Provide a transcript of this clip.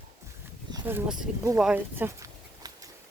Що в нас відбувається?